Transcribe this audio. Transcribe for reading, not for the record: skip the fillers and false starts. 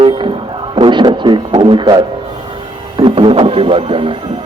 পৈশাচিক ভূমিকার তীব্র প্রতিবাদ জানায়।